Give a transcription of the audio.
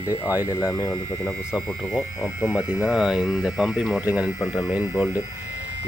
Oil எல்லாமே வந்து பார்த்திங்கன்னா புதுசாக போட்டிருக்கோம். அப்புறம் பார்த்திங்கன்னா இந்த பம்பை மோட்டரிங் கனெக்ட் பண்ணுற மெயின் போல்டு.